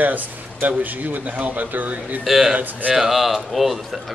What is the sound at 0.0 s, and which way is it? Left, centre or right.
Speech, right.